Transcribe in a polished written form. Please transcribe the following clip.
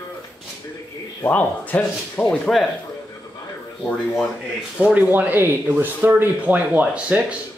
Wow, 10, holy crap. 41.8. 41.8. It was 30 point what, 6?